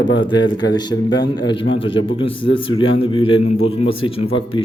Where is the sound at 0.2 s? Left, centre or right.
Centre.